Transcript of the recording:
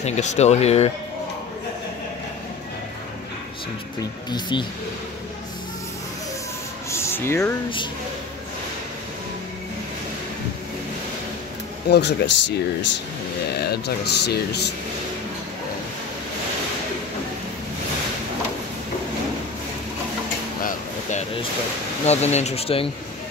I think is still here. Seems pretty beefy. Sears? Looks like a Sears. Yeah, it's like a Sears. I don't know what that is, but nothing interesting.